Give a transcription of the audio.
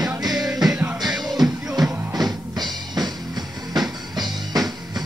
Ya viene la revolución.